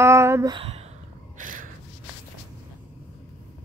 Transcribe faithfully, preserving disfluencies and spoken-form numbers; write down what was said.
Um.